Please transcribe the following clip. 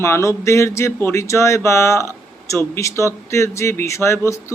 মানবদেহের যে পরিচয় বা 24 তত্ত্বের যে বিষয়বস্তু।